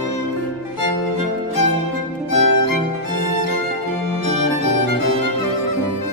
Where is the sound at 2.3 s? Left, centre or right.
Left.